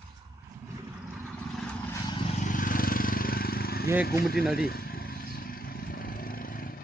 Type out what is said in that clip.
ये है गोमती नदी।